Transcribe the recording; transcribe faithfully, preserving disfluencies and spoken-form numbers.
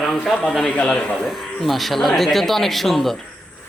রংটা বাদামি কালারের হবে। হ্যাঁ, মাশাআল্লাহ, দেখতে তো অনেক সুন্দর।